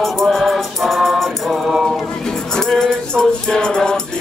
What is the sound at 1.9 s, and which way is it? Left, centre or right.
Music, centre.